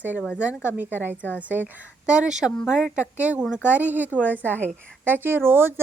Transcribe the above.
असेल, वजन कमी करायचं असेल तर 100% गुणकारी ही तुळस आहे. त्याची रोज.